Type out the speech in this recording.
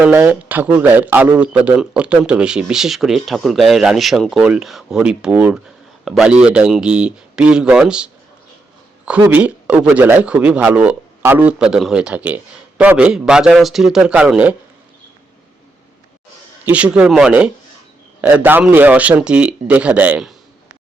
তুলনায় ঠাকুরগাঁয়ের আলুর উৎপাদন অত্যন্ত বেশি। বিশেষ করে ঠাকুরগাঁয়ের রানীশংকৈল, হরিপুর, বালিয়াডাঙ্গি, পীরগঞ্জ খুবই উপজেলায় খুবই ভালো আলু উৎপাদন হয়ে থাকে। তবে বাজার অস্থিরতার কারণে কৃষকের মনে দাম নিয়ে অশান্তি দেখা দেয়।